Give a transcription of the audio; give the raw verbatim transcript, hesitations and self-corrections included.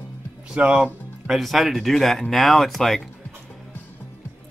So I decided to do that, and now it's like